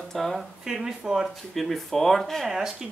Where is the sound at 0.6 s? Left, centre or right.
Centre.